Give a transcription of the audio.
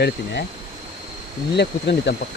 ಹೇಳ್ತೀನಿ, ಇಲ್ಲೇ ಕೂತ್ಕೊಂಡಿದ್ದ ಪಕ್ಕ.